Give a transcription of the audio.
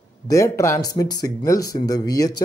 They transmit signals in the VHF